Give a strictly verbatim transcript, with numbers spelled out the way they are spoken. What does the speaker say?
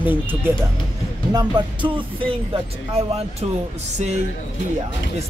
Together. Number two thing that I want to say here is.